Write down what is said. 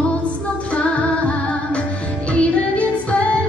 Mocno trwam, idę więc.